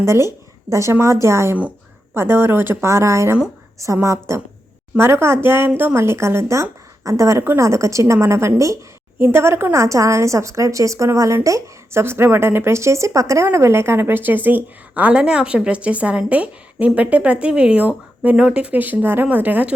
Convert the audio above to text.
అందలి దశమాధ్యాయము 10వ రోజు పారాయణము సమాప్తం. మరొక అధ్యాయంతో మళ్ళీ కలుద్దాం. అంతవరకు నాదొక చిన్న మనవండి. ఇంతవరకు నా ఛానల్ని సబ్స్క్రైబ్ చేసుకున్న వాళ్ళంటే సబ్స్క్రైబ్ బటన్ని ప్రెస్ చేసి పక్కనే ఉన్న బెల్ ఐకాన్ని ప్రెస్ చేసి ఆల్ అనే ఆప్షన్ ప్రెస్ చేశారంటే నేను పెట్టే ప్రతి వీడియో మీరు నోటిఫికేషన్ ద్వారా మొదటగా.